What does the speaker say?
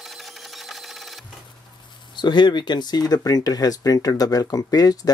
So here we can see the printer has printed the welcome page.